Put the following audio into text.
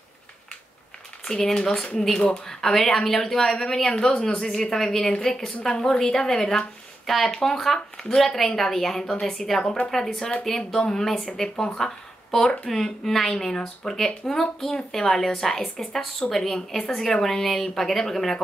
Si vienen dos, digo, a ver, a mí la última vez me venían dos, no sé si esta vez vienen tres, que son tan gorditas, de verdad. Cada esponja dura 30 días, entonces si te la compras para ti sola tienes 2 meses de esponja por nada y menos, porque 1,15 vale, o sea, es que está súper bien. Esta sí que lo ponen en el paquete porque me la